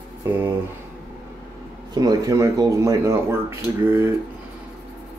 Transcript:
Some of the chemicals might not work so great.